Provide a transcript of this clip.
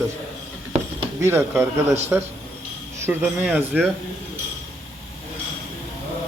Bir dakika arkadaşlar. Şurada ne yazıyor?